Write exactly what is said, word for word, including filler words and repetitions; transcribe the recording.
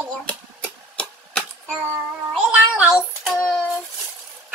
Video. So, yun lang guys. Kung